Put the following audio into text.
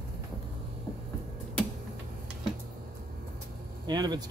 And if it's